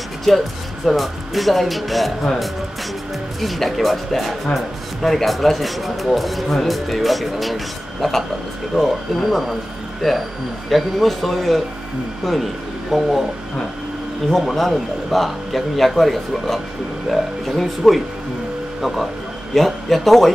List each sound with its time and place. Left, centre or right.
0.3 s speech: centre
3.3 s speech: centre
14.3 s speech: centre